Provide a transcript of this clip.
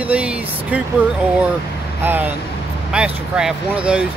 Hercules, Cooper, or Mastercraft, one of those.